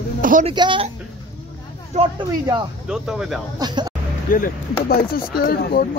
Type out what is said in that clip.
उनका टुट भी जा। ये ले। तो भाई से स्केट बोर्ड।